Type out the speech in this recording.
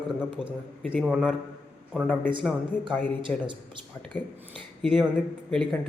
இருந்தால் போதுங்க. Within 1 or 1.5 டேஸில் வந்து காய் ரீச் ஆகிடும் ஸ்பாட்டுக்கு. இதே வந்து வெளி கண்ட்ரி.